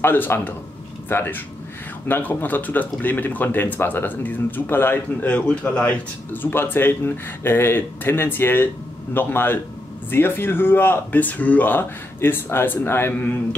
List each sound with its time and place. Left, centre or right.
0.0 s speech: left
6.3 s speech: left